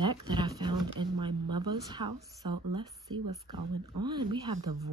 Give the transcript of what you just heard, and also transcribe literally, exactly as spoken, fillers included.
Deck that I found in my mother's house. So let's see what's going on. We have the